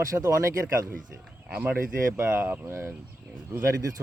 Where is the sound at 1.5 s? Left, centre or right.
Centre.